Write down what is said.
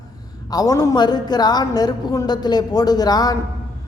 அவனும் மறுக்கிறான், நெருப்பு குண்டத்திலே போடுகிறான்.